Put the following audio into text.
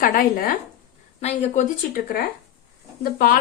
கடாயில் நான் இங்கே கொதிச்சிட்டு இருக்கிற இந்த பால்.